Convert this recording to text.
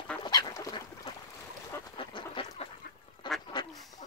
(no speech)